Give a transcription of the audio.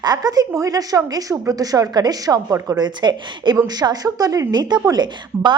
একাধিক মহিলার সঙ্গে সুব্রত সরকারের সম্পর্ক রয়েছে এবং শাসক দলের নেতা বলে।